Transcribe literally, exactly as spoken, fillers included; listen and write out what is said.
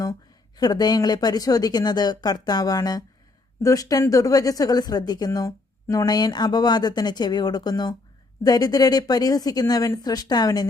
ഹൃദയങ്ങളെ പരിശോധിക്കുന്നത് കർത്താവാണ്. ദുഷ്ടൻ ദുർവചസ്സുകൾ ശ്രദ്ധിക്കുന്നു, നുണയൻ അപവാദത്തിന് ചെവി കൊടുക്കുന്നു. ദരിദ്രരെ പരിഹസിക്കുന്നവൻ സൃഷ്ടാവിനെ.